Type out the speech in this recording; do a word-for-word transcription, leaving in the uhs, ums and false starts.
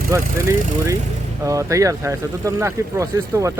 ઘસેલી દોરી અ, તૈયાર થાય છે. તો તમને આખી પ્રોસેસ તો.